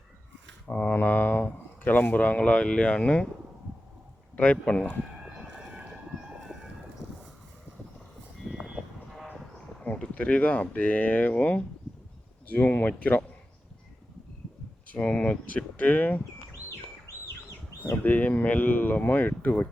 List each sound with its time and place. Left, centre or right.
0.7 s speech: left
4.4 s speech: left
5.4 s a sound: right
8.4 s vehicle: centre
9.9 s speech: left
14.9 s speech: left
17.1 s bird: left
17.9 s speech: left